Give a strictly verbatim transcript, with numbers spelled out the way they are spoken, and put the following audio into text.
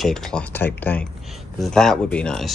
Shade cloth type thing. 'Cause that would be nice.